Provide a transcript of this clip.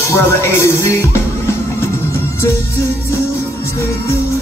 Brother A to Z.